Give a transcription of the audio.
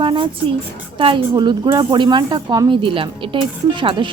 বানাচ্ছি, তাই হলুদ গুঁড়ার পরিমাণটা কমই দিলাম। এটা একটু সাদা।